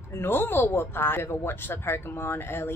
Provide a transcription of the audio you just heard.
Normal Wooper. Ever watched the Pokemon early